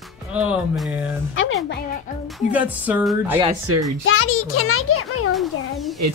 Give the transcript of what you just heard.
Oh man. I'm going to buy my own. You got Surge. I got Surge. Daddy, can I get my own gem?